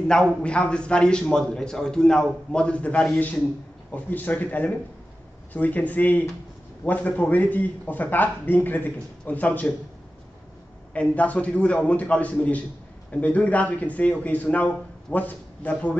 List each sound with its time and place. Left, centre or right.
0.1 s a man's voice: centre
10.9 s a man's voice: centre